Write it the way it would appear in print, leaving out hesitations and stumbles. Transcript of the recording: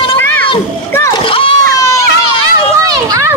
Go! I won! I